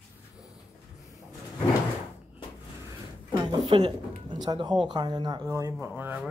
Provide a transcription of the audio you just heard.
I can fit it inside the hole, kinda, not really, but whatever.